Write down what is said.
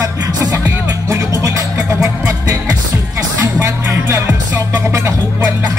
Sa sakit ng ulo mo, walang katawan, pati kasukasuhan. Lalo sa mga panahon wala.